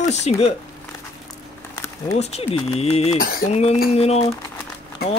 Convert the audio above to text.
シング。おしりこんぐんの。